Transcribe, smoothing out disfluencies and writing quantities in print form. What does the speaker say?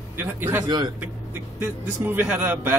It has good. This movie had a bad.